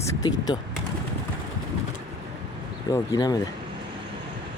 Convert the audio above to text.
Sıktı gitti o. Yok, inemedi.